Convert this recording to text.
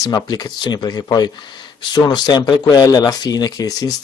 Applicazioni, perché poi sono sempre quelle alla fine che si